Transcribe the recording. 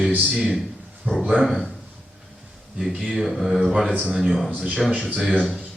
Всі проблеми, які валяться на нього. Звичайно, що це є.